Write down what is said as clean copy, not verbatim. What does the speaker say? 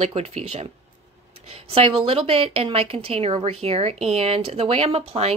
LiquidFusion. So I have a little bit in my container over here, and the way I'm applying